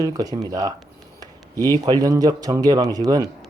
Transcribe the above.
것입니다. 이 관련적 전개 방식은